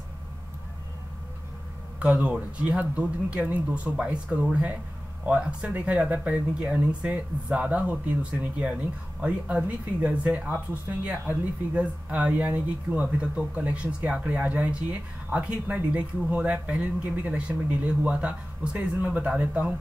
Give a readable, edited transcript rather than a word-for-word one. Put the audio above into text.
करोड़। जी हाँ, 2 दिन की अर्निंग 222 करोड़ है और अक्सर देखा जाता है पहले दिन की अर्निंग से ज़्यादा होती है दूसरे दिन की अर्निंग। और ये अर्ली फिगर्स है। आप सोचते होंगे अर्ली फिगर्स यानी कि क्यों अभी तक तो कलेक्शंस के आंकड़े आ जाने चाहिए, आखिर इतना डिले क्यों हो रहा है? पहले दिन के भी कलेक्शन में डिले हुआ था, उसका रीज़न मैं बता देता हूँ।